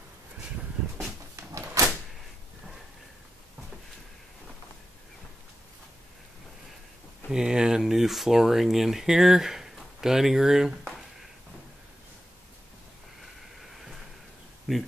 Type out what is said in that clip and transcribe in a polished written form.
And new flooring in here, dining room, new